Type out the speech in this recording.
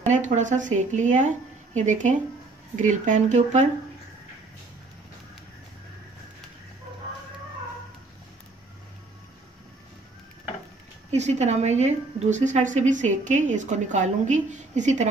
मैंने थोड़ा सा सेक लिया है, ये देखें ग्रिल पैन के ऊपर। इसी तरह मैं ये दूसरी साइड से भी सेक के इसको निकालूंगी। इसी तरह।